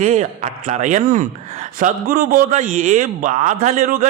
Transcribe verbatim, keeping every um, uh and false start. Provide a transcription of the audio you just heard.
అట్లరయన్ సద్గురు బోధ ఏ బాధలెరుగ.